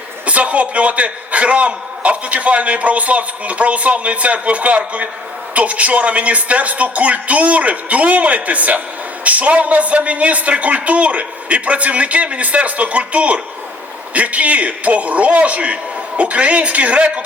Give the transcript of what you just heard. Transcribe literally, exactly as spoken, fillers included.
Захоплювати храм автокефальної православної церкви в Харкові, то вчора Міністерство культури, вдумайтеся, що в нас за міністри культури і працівники Міністерства культури, які погрожують українській греко.